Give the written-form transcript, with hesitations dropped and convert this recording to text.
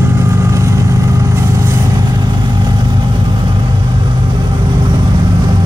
(no speech)